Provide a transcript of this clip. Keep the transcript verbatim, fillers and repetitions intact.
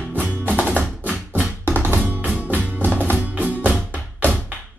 (no speech)